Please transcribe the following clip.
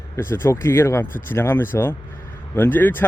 그래서 저 기계로 가면서 지나가면서 먼저 1차.